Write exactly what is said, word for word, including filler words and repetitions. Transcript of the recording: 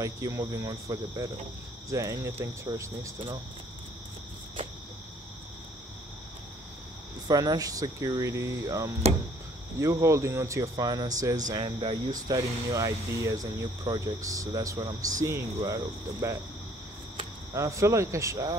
Like you moving on for the better. Is there anything Taurus needs to know? Financial security, um, you holding on to your finances and uh, you starting new ideas and new projects. So that's what I'm seeing right off the bat. I feel like I, sh-